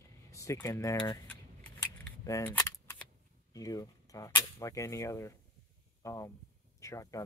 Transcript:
Stick in there, then you cock it like any other shotgun.